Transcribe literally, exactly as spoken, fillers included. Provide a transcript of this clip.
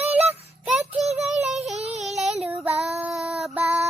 ಕಥೆಗಳ ಹೇಳಲು ಬಾಬಾ.